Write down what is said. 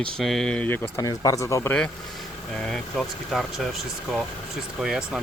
Jego stan jest bardzo dobry. Klocki, tarcze, wszystko jest na